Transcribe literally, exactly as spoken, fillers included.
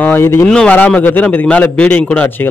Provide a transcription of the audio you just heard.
இது இன்னும் வராமல் இருக்கிறதுக்கு நம்ம இதுக்கு மேலே பீடிங் கூட அடிச்சுக்கலாம்.